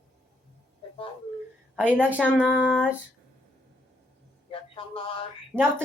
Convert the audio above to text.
Efendim, Hayırlı akşamlar. İyi akşamlar. Ne yaptın?